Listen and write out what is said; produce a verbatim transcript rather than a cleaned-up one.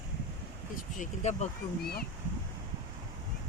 Hiçbir şekilde bakılmıyor.